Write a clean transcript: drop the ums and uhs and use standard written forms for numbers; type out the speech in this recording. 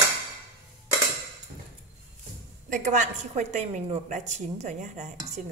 Đây các bạn, khi khoai tây mình luộc đã chín rồi nhá. Đấy, xin.